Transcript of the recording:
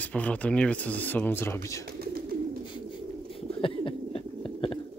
Z powrotem nie wie, co ze sobą zrobić.